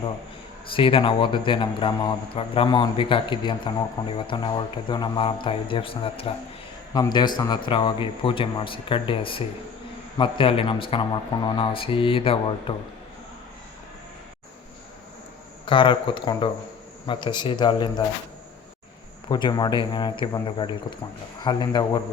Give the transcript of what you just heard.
ಸೀದಾ ನಾವು ಹೋದದ್ದೇ ನಮ್ಮ ಗ್ರಾಮವನ ಹತ್ರ. ಗ್ರಾಮವನ್ನು ಬೀಗ ಹಾಕಿದ್ಯಾ ಅಂತ ನೋಡ್ಕೊಂಡು ಇವತ್ತು ನಾವು ಹೊರಟಿದ್ದು ನಮ್ಮ ತಾಯಿ ದೇವಸ್ಥಾನದ ಹತ್ರ. ನಮ್ಮ ದೇವಸ್ಥಾನದ ಹತ್ರ ಹೋಗಿ ಪೂಜೆ ಮಾಡಿಸಿ, ಕಡ್ಡಿ ಹಸಿ, ಮತ್ತೆ ಅಲ್ಲಿ ನಮಸ್ಕಾರ ಮಾಡಿಕೊಂಡು ನಾವು ಸೀದಾ ಹೊರಟು ಕಾರಲ್ಲಿ ಕೂತ್ಕೊಂಡು ಮತ್ತೆ ಸೀದಾ ಅಲ್ಲಿಂದ ಪೂಜೆ ಮಾಡಿ ನನ್ನ ಹೆಂಡ್ತಿ ಬಂದು ಗಾಡೀಲಿ ಕೂತ್ಕೊಂಡ್ಳು. ಅಲ್ಲಿಂದ ಊರು.